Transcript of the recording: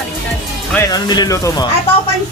Ngayon, ano niluluto mo? Ito,